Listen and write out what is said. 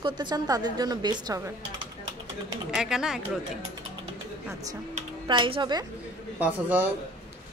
করতে চান তাদের জন্য বেস্ট হবে। এক আনা এক রতি। আচ্ছা, প্রাইস হবে 5000।